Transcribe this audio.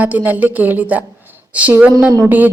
ಮಾತಿನಲ್ಲಿ ಕೇಳಿದ. ಶಿವಂನ ನುಡಿ.